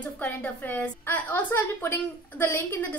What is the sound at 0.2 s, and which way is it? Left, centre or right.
A woman's voice, centre.